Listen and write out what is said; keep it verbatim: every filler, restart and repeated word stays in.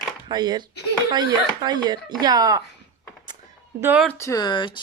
Hayır. Hayır. Hayır. Ya. dört üç.